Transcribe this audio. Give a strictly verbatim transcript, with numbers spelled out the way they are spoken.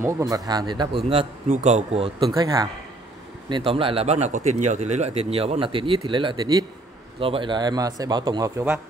Mỗi một mặt hàng thì đáp ứng nhu cầu của từng khách hàng. Nên tóm lại là bác nào có tiền nhiều thì lấy loại tiền nhiều, bác nào tiền ít thì lấy loại tiền ít. Do vậy là em sẽ báo tổng hợp cho bác.